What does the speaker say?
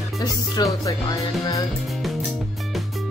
My sister looks like Iron Man.